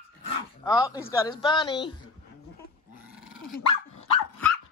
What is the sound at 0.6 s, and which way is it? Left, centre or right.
A woman's voice, centre.